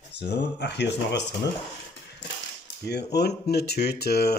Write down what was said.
So, ach, hier ist noch was drin. Hier und eine Tüte.